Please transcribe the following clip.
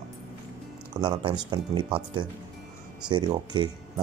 கொஞ்ச நேரம் time spend பண்ணி பார்த்துட்டு சரி ஓகே.